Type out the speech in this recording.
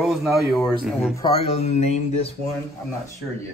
Is now yours, and we're probably gonna name this one. I'm not sure yet.